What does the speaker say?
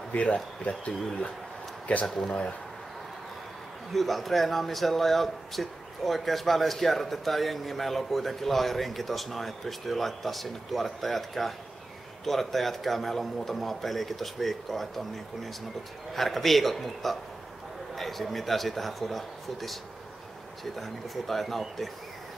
Vire pidettyä yllä kesäkuun ajan? Hyvällä treenaamisella ja sitten oikeassa väleissä kierrätetään jengi. Meillä on kuitenkin laaja rinki tuossa noin, että pystyy laittaa sinne tuoretta jätkää. Tuoretta jätkää. Meillä on muutama pelikin tuossa viikkoa, että on niin sanotut härkäviikot, mutta ei siinä mitään, siitähän futis. Siitähän niin futajat nauttii.